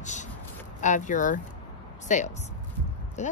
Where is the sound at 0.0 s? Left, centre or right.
Left.